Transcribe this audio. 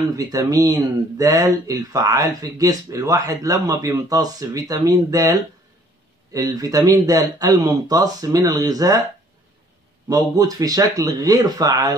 فيتامين د الفعال في الجسم. الواحد لما بيمتص فيتامين د، الفيتامين د الممتص من الغذاء موجود في شكل غير فعال.